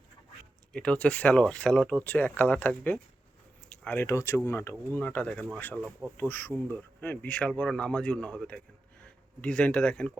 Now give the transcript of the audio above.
এটা হচ্ছে সালোয়ার, সালোয়ারটা হচ্ছে এক কালার থাকবে। আর এটা হচ্ছে উন্নাটা, উন্নাটা দেখেন মাশাআল্লাহ কত সুন্দর। হ্যাঁ, বিশাল বড় নামাজি উন্না হবে। দেখেন ডিজাইনটা দেখেন।